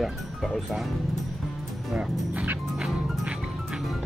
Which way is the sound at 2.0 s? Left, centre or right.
Right.